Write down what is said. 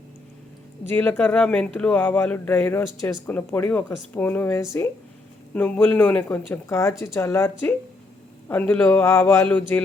జీలకర్ర, మెంతులు, ఆవాలు డ్రై రోస్ట్ చేసుకున్న పొడి ఒక స్పూను వేసి, నువ్వుల నూనె కొంచెం కాచి చల్లార్చి అందులో ఆవాలు,